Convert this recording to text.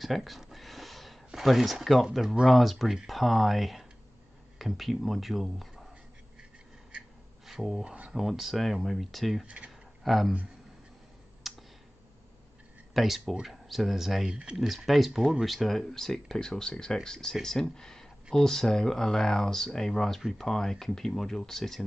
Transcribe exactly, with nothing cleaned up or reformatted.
X, but it's got the Raspberry Pi compute module four, I want to say, or maybe two, um, baseboard. So there's a this baseboard which the Pixel six X sits in, also allows a Raspberry Pi compute module to sit in.